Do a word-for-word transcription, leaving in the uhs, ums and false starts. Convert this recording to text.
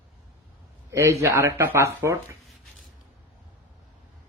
এই যে আরেকটা পাসপোর্ট।